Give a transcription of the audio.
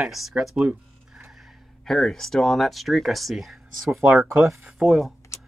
Nice. Congrats, Blue. Harry, still on that streak, I see. Swiftwater Cliff, foil.